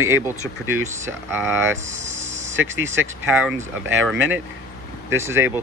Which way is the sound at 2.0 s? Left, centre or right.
Right.